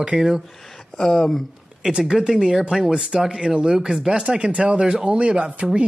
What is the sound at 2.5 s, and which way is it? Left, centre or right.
Speech, centre.